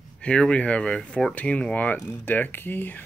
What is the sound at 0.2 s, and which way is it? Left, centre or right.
Speech, centre.